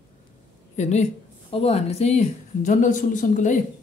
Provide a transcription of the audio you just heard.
हेर्नु है, अब हामीले चाहिँ जनरल सोलुसनको लागि।